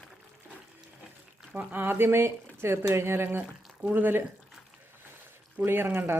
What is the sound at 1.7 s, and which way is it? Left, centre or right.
Speech, right.